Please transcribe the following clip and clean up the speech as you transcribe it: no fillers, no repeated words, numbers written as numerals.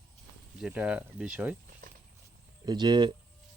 যেটা বিষয়, এই যে।